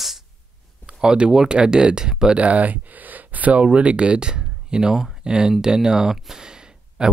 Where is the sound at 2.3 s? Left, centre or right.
Right.